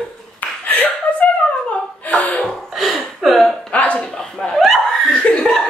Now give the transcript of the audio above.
I said I laugh. I actually did laugh, mad.